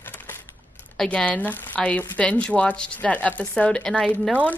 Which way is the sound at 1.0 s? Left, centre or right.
Centre.